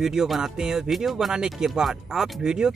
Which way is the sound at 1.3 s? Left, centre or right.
Centre.